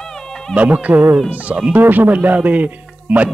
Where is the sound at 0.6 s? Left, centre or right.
Right.